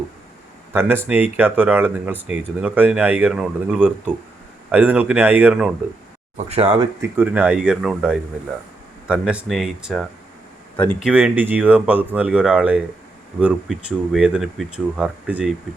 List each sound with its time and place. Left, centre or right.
0.7 s speech: centre
6.3 s speech: right
7.0 s speech: centre